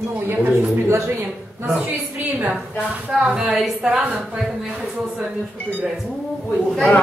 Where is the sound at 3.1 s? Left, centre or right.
Centre.